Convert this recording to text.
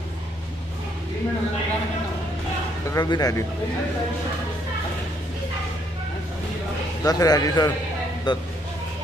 रवि है जी। 10 है जी सर, 10।